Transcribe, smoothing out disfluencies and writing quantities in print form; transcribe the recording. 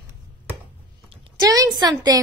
Doing something.